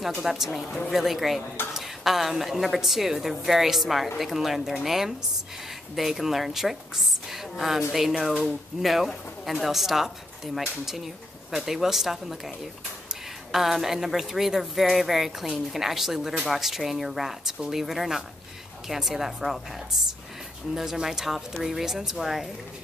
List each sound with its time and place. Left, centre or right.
0.0 s a woman's voice: centre
0.6 s a woman's voice: centre
0.9 s a woman's voice: centre